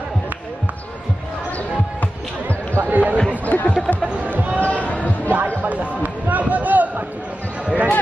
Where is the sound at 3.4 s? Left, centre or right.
Left.